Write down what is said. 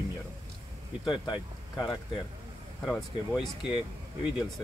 Mjerom. I to je taj karakter Hrvatske vojske i vidjeli ste.